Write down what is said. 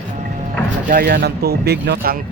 Lagayan ng tubig, no, tank.